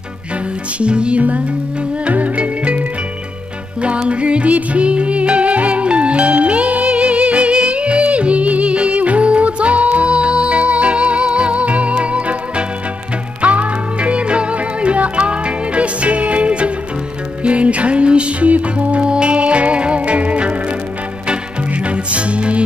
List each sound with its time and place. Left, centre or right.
0.7 s music: right
3.8 s music: right